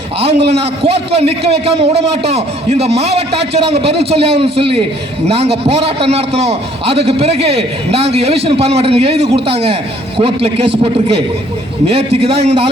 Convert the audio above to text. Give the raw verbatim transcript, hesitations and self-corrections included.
அவங்கள நான் கோர்ட்ல நிக்க வைக்காம விட மாட்டோம், இந்த மாவட்ட ஆட்சியர் அங்க பதில் சொல்லி ஆகணும்னு சொல்லி நாங்க போராட்டம் நடத்தினோம். அதுக்கு பிறகு நாங்க எவிக்ஷன் பண்ண மாட்டோம் எழுதி கொடுத்தாங்க. கோர்ட்ல கேஸ் போட்டிருக்கு. நேற்றுக்கு தான் இந்த.